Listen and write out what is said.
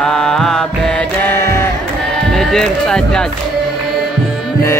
በደም ምድር ጸዳች።